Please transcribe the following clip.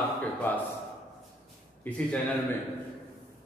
आपके पास इसी चैनल में।